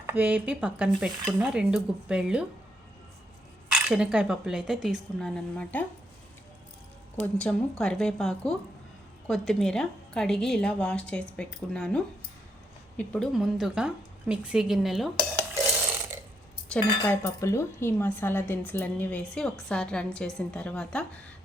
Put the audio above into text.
వేపి పక్కన పెట్టుకున్న 2 గుప్పెళ్ళు శనక్కాయ పప్పులు అయితే తీసుకున్నాను అనమాట. కొంచెము కరివేపాకు, కొత్తిమీర కడిగి ఇలా వాష్ చేసి పెట్టుకున్నాను. ఇప్పుడు ముందుగా మిక్సీ గిన్నెలో శనక్కాయ పప్పులు, ఈ మసాలా దినుసులన్నీ వేసి ఒకసారి రన్ చేసిన తర్వాత.